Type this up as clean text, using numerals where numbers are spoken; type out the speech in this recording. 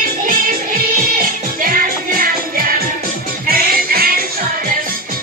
Hip hip, jang jang jang, head and shoulders.